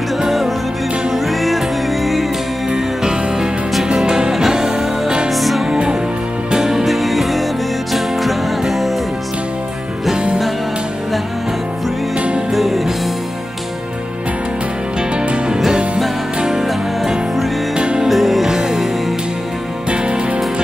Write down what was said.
Glory be revealed till my heart and soul in the image of Christ. Let my life remain. Let my life remain.